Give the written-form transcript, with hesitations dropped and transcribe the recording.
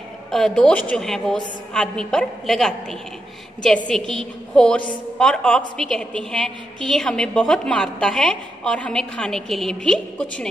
दोष जो हैं वो उस आदमी पर लगाते हैं। जैसे कि हॉर्स और ऑक्स भी कहते हैं कि ये हमें बहुत मारता है और हमें खाने के लिए भी कुछ नहीं।